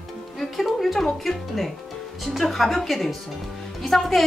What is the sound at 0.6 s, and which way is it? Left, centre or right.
A woman's voice, centre.